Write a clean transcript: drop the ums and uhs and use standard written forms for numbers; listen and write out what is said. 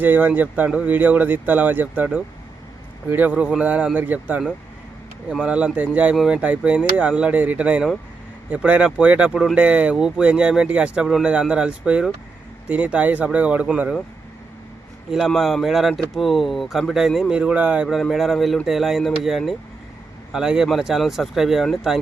చేయమని చెప్తాడు, వీడియో కూడా తీస్తామని చెప్తాడు, వీడియో ప్రూఫ్ ఉన్నదని అందరికి చెప్తాడు. మన వాళ్ళంత ఎంజాయ్ మూమెంట్ అయిపోయింది, ఆల్రెడీ రిటర్న్ అయినాం. ఎప్పుడైనా పోయేటప్పుడు ఉండే ఊపు ఎంజాయ్మెంట్కి వచ్చేటప్పుడు ఉండేది. అందరు అలసిపోయారు, తిని తాగి సపరేట్గా పడుకున్నారు. ఇలా మా మేడారం ట్రిప్పు కంప్లీట్ అయింది. మీరు కూడా ఎప్పుడైనా మేడారం వెళ్ళి ఉంటే ఎలా అయిందో మీరు చేయండి. అలాగే మన ఛానల్ సబ్స్క్రైబ్ చేయండి. Thank.